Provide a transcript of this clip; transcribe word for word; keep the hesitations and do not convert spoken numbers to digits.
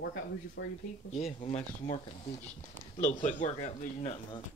Workout video for you people. Yeah, we'll make some workout videos. A little quick workout video, not much.